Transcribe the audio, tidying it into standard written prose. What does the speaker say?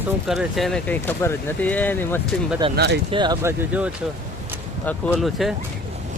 શું કરે છે એને કંઈ ખબર જ નથી. એની મસ્તીમાં બધા નાય છે. આ બાજુ જોવો છો, આખું ઓલું છે.